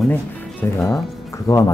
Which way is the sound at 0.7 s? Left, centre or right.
Centre.